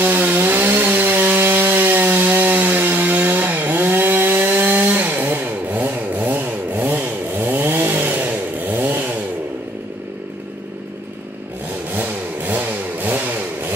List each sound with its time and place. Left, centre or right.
0.0 s wood: right
11.9 s vehicle: right